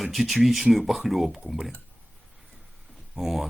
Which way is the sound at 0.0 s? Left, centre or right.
Centre.